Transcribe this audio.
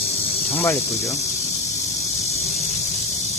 정말 예쁘죠.